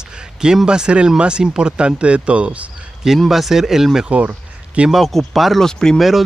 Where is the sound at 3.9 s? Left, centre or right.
Right.